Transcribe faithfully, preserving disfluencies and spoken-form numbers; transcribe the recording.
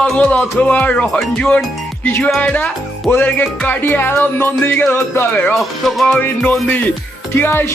পাগল অথবা রঞ্জন কিছু একটা, ওদেরকে কাটিয়ে একদম নন্দিনীকে ধরতে হবে, রক্তকরবীর নন্দিনী, ঠিক আছে।